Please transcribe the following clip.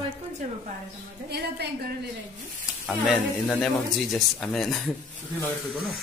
Amen. In the name of Jesus. Amen.